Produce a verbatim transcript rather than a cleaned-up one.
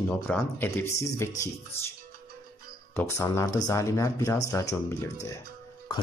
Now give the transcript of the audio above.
Nobran, edepsiz ve kitsch. Doksanlarda zalimler biraz racon bilirdi.